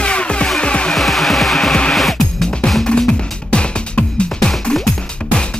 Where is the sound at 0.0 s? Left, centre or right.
Left.